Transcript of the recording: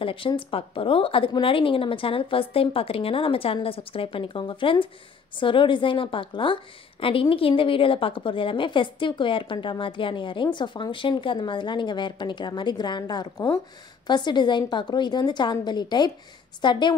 Collections பார்க்க போகிறோம். அதுக்கு முன்னாடி நீங்கள் நம்ம channel first time பார்க்குறீங்கன்னா நம்ம சேனலை சப்ஸ்கிரைப் பண்ணிக்கோங்க ஃப்ரெண்ட்ஸ். சொரோ டிசைனாக பார்க்கலாம். அண்ட் இன்றைக்கி இந்த வீடியோவில் பார்க்க போகிறது எல்லாமே ஃபெஸ்டிவ்க்கு வேர் பண்ணுற மாதிரியான இயரிங். ஸோ ஃபங்க்ஷனுக்கு அந்த மாதிரிலாம் நீங்கள் வேர் பண்ணிக்கிற மாதிரி கிராண்டாக இருக்கும். ஃபஸ்ட்டு டிசைன் பார்க்குறோம். இது வந்து சாந்த்பலி டைப் ஸ்டட்டே.